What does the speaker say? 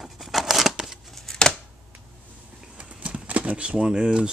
Next one is